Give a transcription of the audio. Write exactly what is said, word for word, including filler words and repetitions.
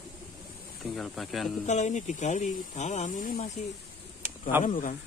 Tinggal bagian. Tapi kalau ini digali dalam, ini masih dalam bukan?